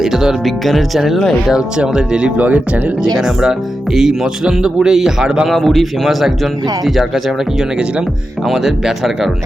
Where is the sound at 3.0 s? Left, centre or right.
Centre.